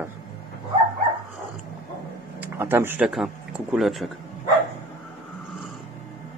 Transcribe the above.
A tam szczeka kukuleczek.